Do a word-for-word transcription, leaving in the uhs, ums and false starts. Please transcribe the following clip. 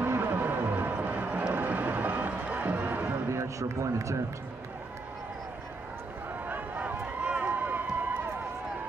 The extra point attempt.